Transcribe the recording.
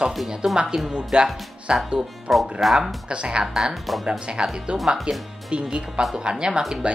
Filosofinya tuh makin mudah satu program kesehatan, program sehat itu makin tinggi kepatuhannya, makin banyak.